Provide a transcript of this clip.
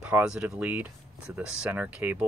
Positive lead to the center cable.